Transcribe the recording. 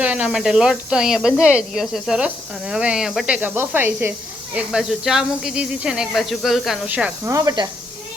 એના માટે લોટ તો અહીંયા બંધાઈ જ ગયો છે સરસ. અને હવે અહીંયા બટેકા બફાય છે. એક બાજુ ચા મૂકી દીધી છે ને એક બાજુ ગલકાનું શાક. હા બટા.